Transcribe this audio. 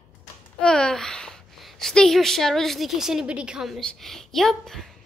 Stay here, Shadow, just in case anybody comes. Yep.